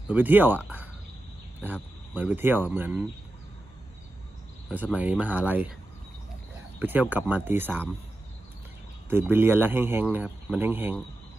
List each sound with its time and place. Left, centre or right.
0.1 s speech: centre
4.7 s speech: centre
6.7 s speech: centre
9.0 s speech: centre